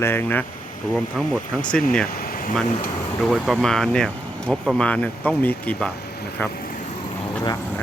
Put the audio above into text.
รงนะรวมทั้งหมดทั้งสิ้นเนี่ยมันโดยประมาณเนี่ยงบประมาณเนี่ยต้องมีกี่บาทนะครับ เอาละนะ